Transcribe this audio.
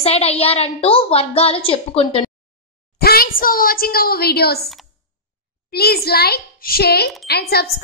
Decide అయ్యారంటూ వర్గాలు చెప్పుకుంటున్నారు. Thanks for watching our videos. Please like, share and subscribe.